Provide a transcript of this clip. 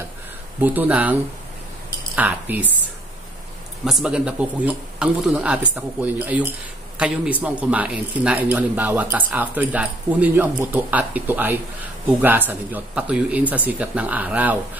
Buto ng atis. Mas maganda po kung ang buto ng atis na kukunin nyo ay yung kayo mismo ang kumain. Kinain nyo halimbawa, tas after that, kunin nyo ang buto at ito ay hugasan ninyo at patuyuin sa sikat ng araw.